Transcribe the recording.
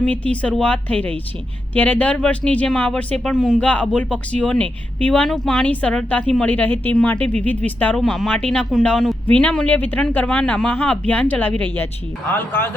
થી શરૂઆત થઈ રહી છે, ત્યારે દર વર્ષની જેમ આ વર્ષે પણ મૂંગા અબોલ પક્ષીઓને પીવાનું પાણી સરળતાથી મળી રહે તે માટે વિવિધ વિસ્તારોમાં માટીના કુંડાઓનું વિનામૂલ્યે વિતરણ કરવાના મહાઅભિયાન ચલાવી રહ્યા છીએ. હાલ.